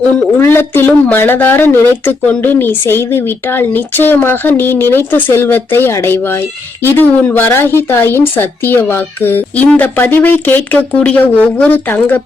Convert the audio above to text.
உன் உள்ளத்திலும் மனதார நினைத்து கொண்டு நீ செய்துவிட்டால் நிச்சயமாக நீ நினைத்த செல்வத்தை அடைவாய். இது உன் வராகி தாயின் சத்திய வாக்கு. இந்த பதிவை கேட்கக்கூடிய ஒவ்வொரு தங்க